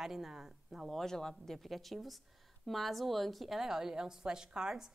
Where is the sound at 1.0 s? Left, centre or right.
Centre.